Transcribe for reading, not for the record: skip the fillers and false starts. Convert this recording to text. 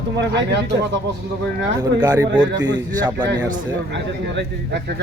আমি এত কথা পছন্দ করি না। দেখুন গাড়ি ভর্তি শাপলা নিয়ে আসছে। একটা।